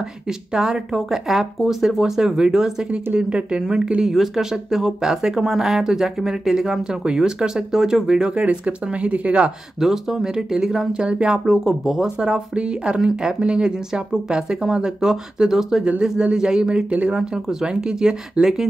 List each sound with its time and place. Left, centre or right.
0.5 s speech: centre
9.8 s speech: centre